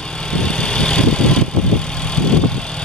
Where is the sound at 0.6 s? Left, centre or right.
Left.